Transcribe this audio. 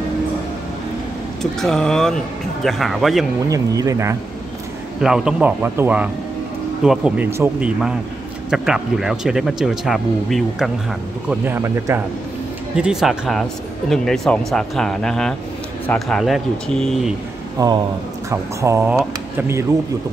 ทุกคนอย่าหาว่าอย่างงู้นอย่างนี้เลยนะ เราต้องบอกว่าตัวผมเองโชคดีมาก จะกลับอยู่แล้วเชียร์ได้มาเจอชาบูวิวกังหัน ทุกคนเนี่ยฮะบรรยากาศ นี่ที่สาขา1ใน2สาขานะฮะ สาขาแรกอยู่ที่ เขาค้อจะมีรูปอยู่ตรง